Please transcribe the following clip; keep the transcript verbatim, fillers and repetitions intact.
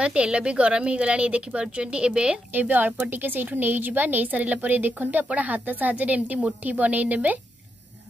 ତେଲ ବି ଗରମ ହେଇଗଲାଣି, ଦେଖିପାରୁଛନ୍ତି। ଏବେ ଏବେ ଅଳ୍ପ ଟିକେ ସେଇଠୁ ନେଇଯିବା। ନେଇସାରିଲା ପରେ ଦେଖନ୍ତୁ, ଆପଣ ହାତ ସାହାଯ୍ୟରେ ଏମିତି ମୁଠି ବନେଇ ନେବେ।